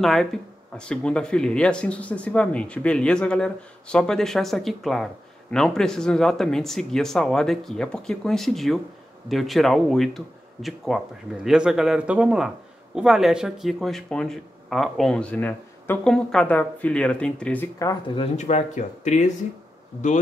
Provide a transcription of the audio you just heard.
Naipe, a segunda fileira, e assim sucessivamente. Beleza, galera? Só para deixar isso aqui claro. Não precisam exatamente seguir essa ordem aqui. É porque coincidiu de eu tirar o 8 de copas. Beleza, galera? Então vamos lá. O valete aqui corresponde a 11, né? Então, como cada fileira tem 13 cartas, a gente vai aqui, ó, 13, 12.